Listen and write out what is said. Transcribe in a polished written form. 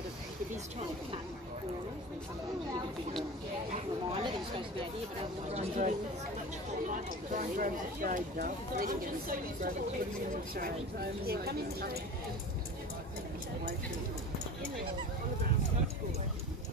If he's trying to cut corners, then sometimes you give a bit of a reminder that he's supposed to be out here, but otherwise just give him as much Try and grab the shade up. Let him go. Grab it, put him in the shade. Yeah, come in the shade. In there, on the grass.